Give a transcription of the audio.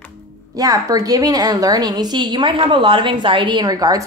Yeah, forgiving and learning. You see, you might have a lot of anxiety in regards